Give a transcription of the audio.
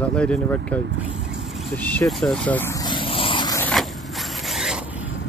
That lady in the red coat just shit herself.